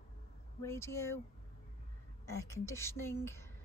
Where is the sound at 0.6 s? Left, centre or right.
Centre.